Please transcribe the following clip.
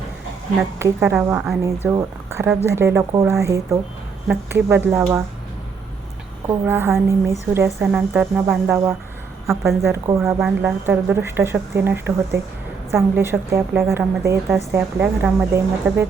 नक्की करावा आणि जो खराब झालेला कोहळा आहे तो नक्की बदलावा. कोहळा हा नेहमी सूर्यास्तानंतर न बांधावा. आपण जर कोहळा बांधला तर दुष्टशक्ती नष्ट होते, चांगली शक्ती आपल्या घरामध्ये येत असते. आपल्या घरामध्ये मतभेद.